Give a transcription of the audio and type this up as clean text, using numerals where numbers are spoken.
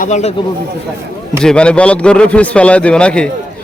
জি, মানে বলদ গরুর ফিস ফেলাই দিব নাকি?